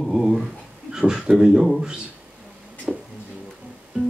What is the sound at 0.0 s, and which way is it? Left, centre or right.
Dog, centre.